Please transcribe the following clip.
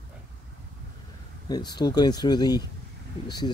It's still going through the, you can see the